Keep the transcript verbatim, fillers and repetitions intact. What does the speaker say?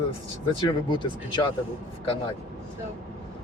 За чим ви будете скучати в в Канаді? Да.